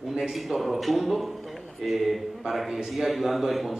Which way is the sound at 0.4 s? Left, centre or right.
Centre.